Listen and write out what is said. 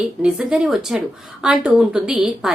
నిజంగానే వచ్చాడు అంటూ ఉంటుంది.